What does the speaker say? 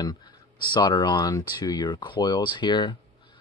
Solder on to your coils here.